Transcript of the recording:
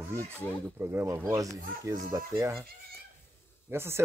Ouvintes aí do programa Voz e Riqueza da Terra. Nessa